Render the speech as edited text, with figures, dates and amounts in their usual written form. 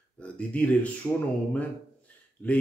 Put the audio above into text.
Di dire il suo nome. Lei